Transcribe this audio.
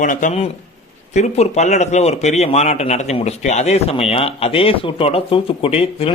வணக்கம். திருப்பூர் பல்லடத்தில் ஒரு பெரிய மாநாட்டை நடத்தி முடிச்சுட்டு அதே சமயம் அதே சூட்டோட தூத்துக்குடி,